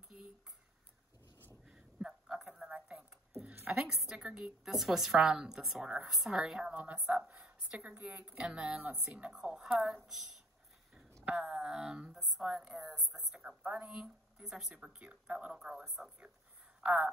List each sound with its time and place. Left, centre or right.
1.7 s a sound: centre
3.7 s speech: centre
4.3 s speech: centre
4.6 s speech: centre
6.4 s speech: centre
6.7 s a woman's voice: right
12.1 s a sound: centre
13.4 s a sound: centre
13.8 s speech: centre
15.6 s speech: centre
16.8 s a woman's voice: right